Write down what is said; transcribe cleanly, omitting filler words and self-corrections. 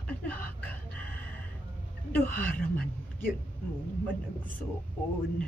Anak, duha ra man gyud mo managsuon.